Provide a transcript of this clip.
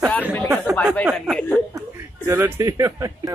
यार मिल गया तो भाई भाई बन गए। चलो ठीक है।